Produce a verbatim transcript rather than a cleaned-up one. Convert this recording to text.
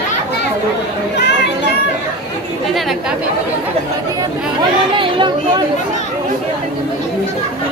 Ano, nagtabi. Wala na, ilang buwan.